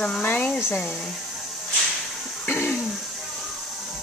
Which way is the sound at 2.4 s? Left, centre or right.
Left.